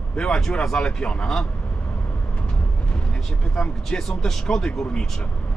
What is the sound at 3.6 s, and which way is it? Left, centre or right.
Speech, centre.